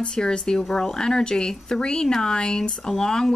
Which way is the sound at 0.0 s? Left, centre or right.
Left.